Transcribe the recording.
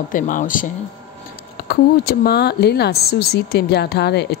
သင်ပါအောင်ရှင်။အခုကျမလေးလာစုစည်းတင်ပြထားတဲ့အ